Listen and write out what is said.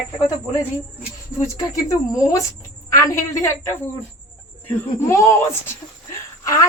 একটা কথা বলে দিই, ফুচকা কিন্তু মোস্ট আনহেলদি একটা ফুড, মোস্ট।